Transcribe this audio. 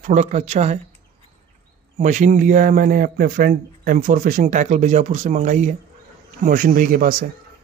Product अच्छा है। Machine लिया है मैंने अपने friend M4 fishing tackle Bijapur से मंगाई है, मोहसिन भाई के पास है।